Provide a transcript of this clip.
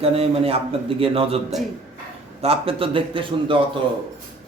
এখানে মানে আপনার দিকে নজর দেয়। তো আপনি তো দেখতে শুনতে অত।